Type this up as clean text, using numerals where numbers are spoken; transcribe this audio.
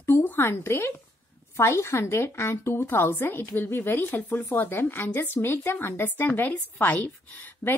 200, 500 and 2000. It will be very helpful for them and just make them understand where is 5, where